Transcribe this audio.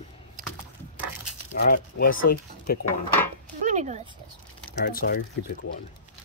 All right, Wesley, pick one. I'm gonna go with this. All right, Sawyer, you pick one.